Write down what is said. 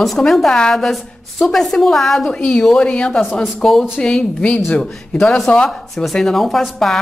Comentadas, super simulado e orientações coach em vídeo. Então, olha só, se você ainda não faz parte,